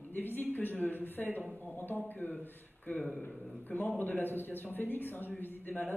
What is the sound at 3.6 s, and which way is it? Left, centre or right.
A man's voice, left.